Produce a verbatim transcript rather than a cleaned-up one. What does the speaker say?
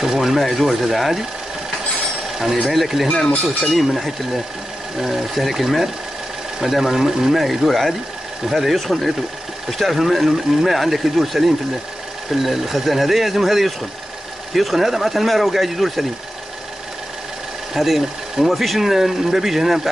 شوفوا الماء يدور زاد عادي، يعني يبين لك اللي هنا الموتور سليم من ناحية استهلاك الماء، ما دام الماء يدور عادي وهذا يسخن. باش تعرف الماء، الماء عندك يدور سليم في في الخزان هذا، لازم هذا يسخن. يسخن هذا معناتها الماء راهو قاعد يدور سليم. هذا وما فيش نبابيج هنا.